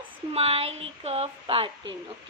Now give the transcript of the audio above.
smiley curve pattern. Okay.